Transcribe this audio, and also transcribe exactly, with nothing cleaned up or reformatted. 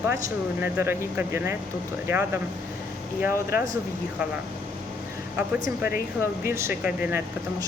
Бачу недорогий кабінет тут рядом, і я одразу в'їхала. А потім переїхала в більший кабінет, тому що.